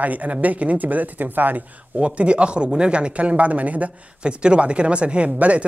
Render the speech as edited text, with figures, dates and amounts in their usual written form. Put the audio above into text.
انبهك ان انت بدات تنفعلي وابتدي اخرج ونرجع نتكلم بعد ما نهدى. فتبتدوا بعد كده مثلا هي بدات.